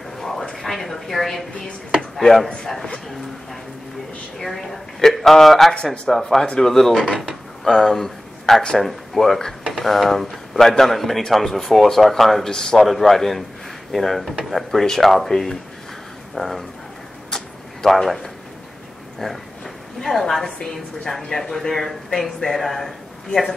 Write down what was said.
For the role? It's kind of a period piece because it's back in the 1790-ish area. Accent stuff. I had to do a little accent work, but I'd done it many times before, so I kind of just slotted right in, you know, that British RP dialect. Yeah. You had a lot of scenes with Johnny Depp. Were there things that you had to